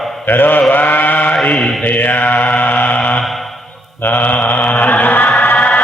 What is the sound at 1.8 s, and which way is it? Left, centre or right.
Mantra, left.